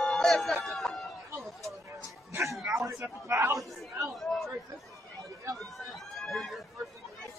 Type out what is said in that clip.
Balance at the balance.